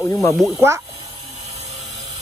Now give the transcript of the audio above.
Nhưng mà bụi quá.